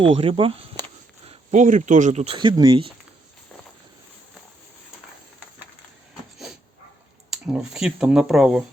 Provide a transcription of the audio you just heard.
Погріба. Погріб теж тут вхідний. Вхід там направо.